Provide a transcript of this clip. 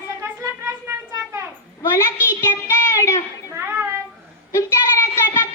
असं कसला प्रश्न विचारताय? बोला की, त्यात काय एवढं? माळावर. तुमच्या घरात स्वयंपाक.